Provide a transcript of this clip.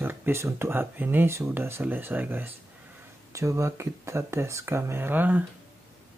Servis untuk HP ini sudah selesai guys. Coba kita tes kamera.